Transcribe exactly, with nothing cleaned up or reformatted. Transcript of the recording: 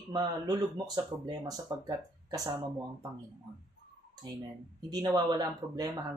Malulugmok sa problema sapagkat kasama mo ang Panginoon. Amen. Hindi nawawala ang problema.